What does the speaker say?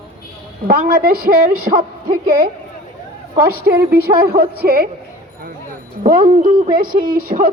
বাংলাদেশের সব থেকে কষ্টের বিষয় হচ্ছে বন্ধু বেশি।